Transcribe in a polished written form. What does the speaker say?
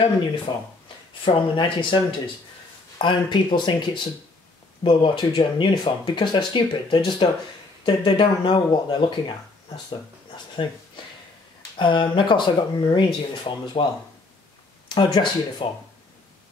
German uniform from the 1970s, and people think it's a World War II German uniform because they're stupid. They just don't, they don't know what they're looking at. That's the thing. And of course I've got my Marines uniform as well. Oh, dress uniform.